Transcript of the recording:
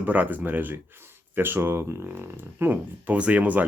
Забирати з мережі. Те, що ну, по взаємозаліку.